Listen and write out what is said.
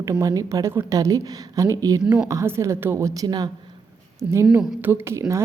కుటుంబాన్ని పడగొట్టాలి అని ఎన్నో ఆశలతో వచ్చిన నిన్ను తొక్కి నా.